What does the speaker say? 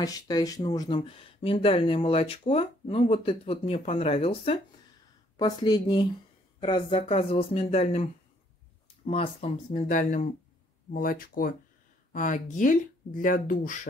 Считаешь нужным. Миндальное молочко. Ну, вот это вот мне понравился. Последний раз заказывал с миндальным маслом, с миндальным молочком. Гель для душа.